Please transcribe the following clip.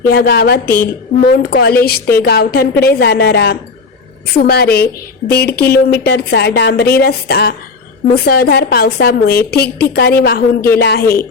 या गावातील मोंड कॉलेज ते गावठणकडे जाणारा सुमारे 1.5 किलोमीटरचा डांबरी रस्ता मुसळधार पावसामुळे ठिकठिकाणी वाहून गेला आहे.